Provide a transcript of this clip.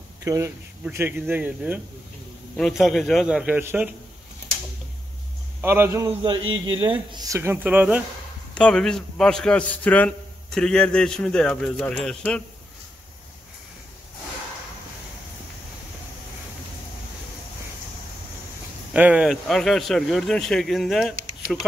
Bu şekilde geliyor. Bunu takacağız arkadaşlar. Aracımızla ilgili sıkıntıları tabi biz başka Citroen triger değişimi de yapıyoruz arkadaşlar. Evet arkadaşlar, gördüğün şekilde su.